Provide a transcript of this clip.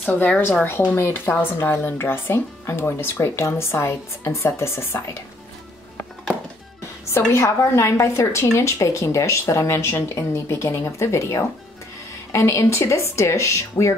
So there's our homemade Thousand Island dressing. I'm going to scrape down the sides and set this aside. So we have our 9 by 13 inch baking dish that I mentioned in the beginning of the video. And into this dish, we are